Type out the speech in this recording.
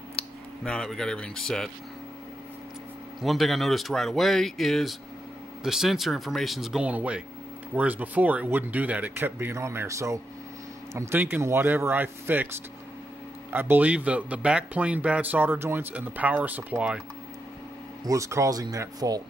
Now that we got everything set, one thing I noticed right away is the sensor information is going away. Whereas before it wouldn't do that. It kept being on there. So I'm thinking whatever I fixed, I believe the backplane bad solder joints and the power supply was causing that fault.